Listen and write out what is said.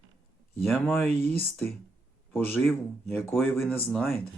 Я маю їсти поживу, якої ви не знаєте.